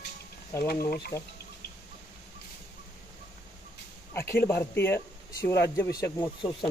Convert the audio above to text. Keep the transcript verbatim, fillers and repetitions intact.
सर्वांना नमस्कार. अखिल भारतीय शिवराज्याभिषेक महोत्सव.